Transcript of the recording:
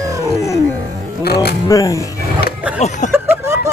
Oh, man.